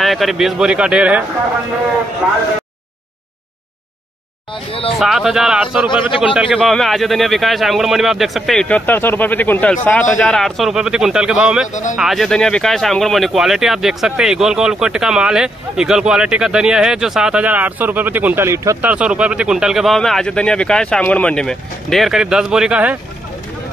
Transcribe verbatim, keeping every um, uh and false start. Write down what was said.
करीब बीस बोरी का ढेर है। सात हजार आठ सौ रुपए प्रति क्विंटल के भाव में आज ये धनिया बिका है शामगढ़ मंडी में। आप देख सकते हैं अठहत्तर सौ रुपए प्रति क्विंटल, सात हजार आठ सौ रुपए प्रति क्विंटल के भाव में आज ये धनिया बिका है शामगढ़ मंडी। क्वालिटी आप देख सकते हैं, ईगल क्वालिटी का माल है, ईगल क्वालिटी का धनिया है जो सात हजार आठ सौ रुपए प्रति क्विंटल, अठहत्तर सौ रुपए प्रति क्विंटल के भाव में आज ये धनिया बिका है शामगढ़ मंडी में। ढेर करीब दस बोरी का है।